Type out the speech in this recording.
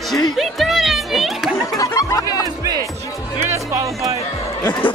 He threw it at me! Look at this bitch. You're disqualified.